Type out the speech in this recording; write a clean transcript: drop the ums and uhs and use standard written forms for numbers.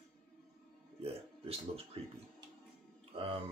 Yeah, this looks creepy.